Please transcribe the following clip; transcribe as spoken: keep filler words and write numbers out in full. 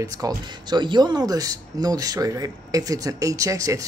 It's called. So you'll know this, know the story, right? If it's an H X, it's